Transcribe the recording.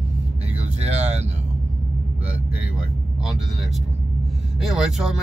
And he goes, yeah, I know. But anyway, on to the next one. Anyway, so I